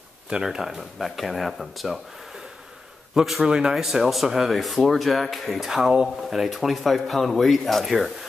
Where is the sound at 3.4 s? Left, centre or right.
Centre.